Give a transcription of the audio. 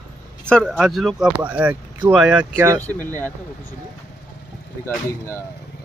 Sir, आज लोग आप क्यों आया, क्या? सीएम से मिलने आया था ऑफिशियली रिगार्डिंग।